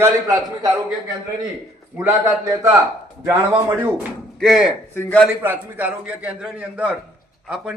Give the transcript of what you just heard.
સિંગાલી પ્રાથમિક આરોગ્ય કેન્દ્રની મુલાકાત લેતા જાણવા મળ્યું કે સિંગાલી પ્રાથમિક આરોગ્ય કેન્દ્રની અંદર આપણને.